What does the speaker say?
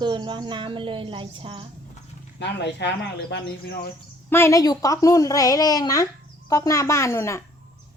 กินว่าน้ำมันเลยไหลช้า น้ำไหลช้ามากเลยบ้านนี้พี่น้องเอ้ย ไม่นะอยู่ก๊อกนู่นไหลแรงนะก๊อกหน้าบ้านนู่นน่ะ